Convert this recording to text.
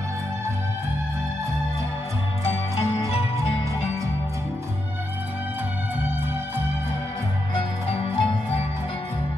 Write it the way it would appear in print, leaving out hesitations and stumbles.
(no speech)